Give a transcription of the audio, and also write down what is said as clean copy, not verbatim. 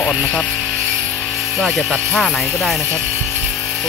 อ่อนนะครับ ว่าจะตัดท่าไหนก็ได้นะครับ